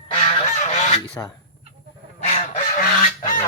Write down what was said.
Isa.